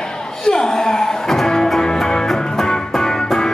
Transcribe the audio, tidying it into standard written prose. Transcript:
Yeah.